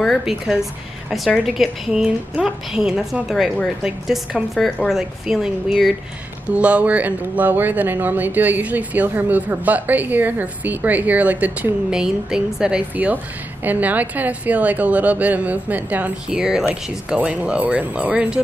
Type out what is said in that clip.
Because I started to get pain, not pain, that's not the right word, like discomfort or like feeling weird lower and lower than I normally do. I usually feel her move her butt right here and her feet right here, like the two main things that I feel. And now I kind of feel like a little bit of movement down here, like she's going lower and lower into